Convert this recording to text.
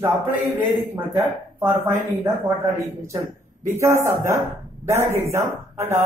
Apply Vedic method for finding the quadratic equation because of the bank exam and.